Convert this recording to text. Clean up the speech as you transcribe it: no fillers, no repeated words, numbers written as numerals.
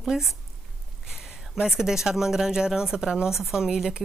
Mas que deixaram uma grande herança para a nossa família, que